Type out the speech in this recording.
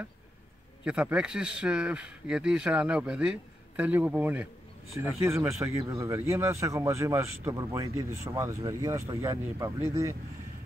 Και θα παίξεις, γιατί είσαι ένα νέο παιδί, θέλει λίγο υπομονή. Συνεχίζουμε στο γήπεδο Βεργίνας. Έχω μαζί μας τον προπονητή της ομάδας Βεργίνας, τον Γιάννη Παυλίδη.